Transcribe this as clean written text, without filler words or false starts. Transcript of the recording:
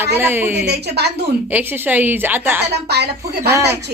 पायाला फुगे द्यायचे बांधून. एक्सरसाइज आता. हाताला आणि पायाला फुगे बांधायचे.